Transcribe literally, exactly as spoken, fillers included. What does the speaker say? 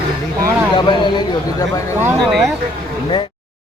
ગીતાભાઈને લઈ લ્યો, ગીતાભાઈને લઈ લ્યો. મેં.